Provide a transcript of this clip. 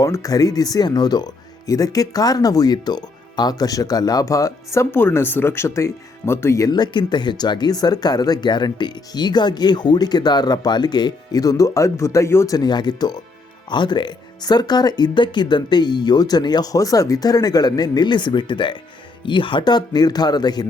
Bond ಖರೀದಿಸಿ ಅನ್ನೋದು. ಇದಕ್ಕೆ ಕಾರಣವೂ ಇತ್ತು: ಆಕರ್ಷಕ ಲಾಭ, ಸಂಪೂರ್ಣ ಸುರಕ್ಷತೆ ಮತ್ತು ಎಲ್ಲಕ್ಕಿಂತ ಹೆಚ್ಚಾಗಿ ಸರ್ಕಾರದ ಗ್ಯಾರಂಟಿ. ಹೀಗಾಗಿಯೇ ಹೂಡಿಕೆದಾರರ ಪಾಲಿಗೆ ಇದೊಂದು ಅದ್ಭುತ ಯೋಜನೆಯಾಗಿತ್ತು. ಆದರೆ ಸರ್ಕಾರ ಇದ್ದಕ್ಕಿದ್ದಂತೆ ಈ ಯೋಜನೆಯ ಹೊಸ ವಿತರಣೆಗಳನ್ನೇ ನಿಲ್ಲಿಸಿಬಿಟ್ಟಿದೆ. ಈ ಹಠಾತ್ ನಿರ್ಧಾರದ ಹಿಂದೆ.